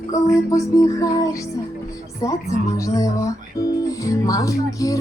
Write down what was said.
Коли посміхаєшся, все це можливо. Маленькі.